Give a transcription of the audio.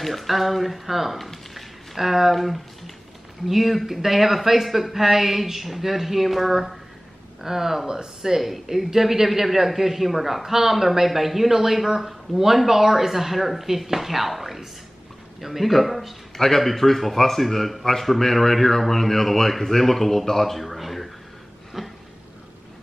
Your own home. They have a Facebook page, Good Humor. Let's see, www.goodhumor.com. They're made by Unilever. One bar is 150 calories. You want me to go first? I gotta be truthful. If I see the ice cream man right here, I'm running the other way because they look a little dodgy around here.